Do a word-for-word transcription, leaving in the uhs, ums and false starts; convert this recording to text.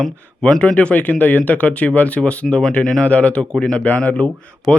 One twenty five కింద ఎంత ఖర్చు ఇవ్వాల్సి వస్తుందో వంటి నినాదాలతో కూడిన బ్యానర్లు.